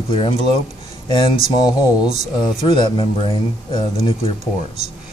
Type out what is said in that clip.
Nuclear envelope, and small holes through that membrane, the nuclear pores.